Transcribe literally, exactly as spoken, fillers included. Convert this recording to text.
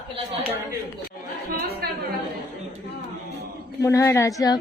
মনে হয় রাজা।